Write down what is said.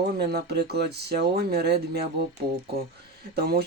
Наприклад, Xiaomi, Redmi або Poco. Тому